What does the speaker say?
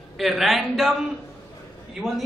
A random, even.